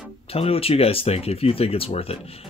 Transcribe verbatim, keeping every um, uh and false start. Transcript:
Tell me what you guys think, if you think it's worth it.